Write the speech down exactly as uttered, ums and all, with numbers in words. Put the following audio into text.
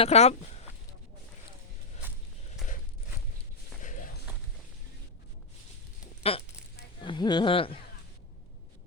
นะครับ อ่ะ ฮะ